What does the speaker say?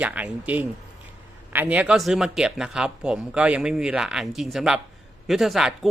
อยากอ่านจริงๆ อันนี้ก็ซื้อมาเก็บนะครับ ผมก็ยังไม่มีเวลาอ่านจริงสำหรับยุทธศาสตร์กู้